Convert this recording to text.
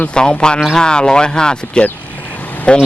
2557 องค์